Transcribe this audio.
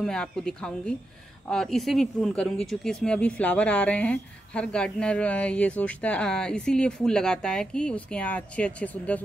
मैं आपको दिखाऊंगी और इसे भी प्रून करूंगी, चूँकि इसमें अभी फ्लावर आ रहे हैं। हर गार्डनर ये सोचता, इसीलिए फूल लगाता है कि उसके यहाँ अच्छे अच्छे सुंदर।